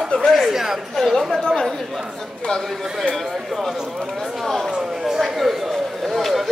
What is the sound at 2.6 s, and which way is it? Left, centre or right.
A man's voice, centre.